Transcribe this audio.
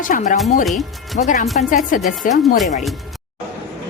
शामराव मोरे व ग्रामपंचायत सदस्य, मोरेवाडी.